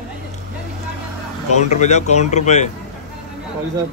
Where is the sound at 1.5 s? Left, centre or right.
Left.